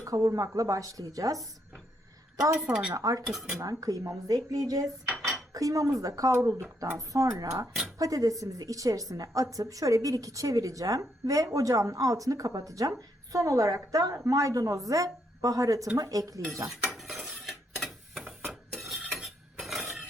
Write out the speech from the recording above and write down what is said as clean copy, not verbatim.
Kavurmakla başlayacağız. Daha sonra arkasından kıymamızı ekleyeceğiz. Kıymamız da kavrulduktan sonra patatesimizi içerisine atıp şöyle bir iki çevireceğim ve ocağımın altını kapatacağım. Son olarak da maydanoz ve baharatımı ekleyeceğim.